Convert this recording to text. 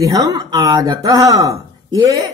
गृहम आगतः, ये।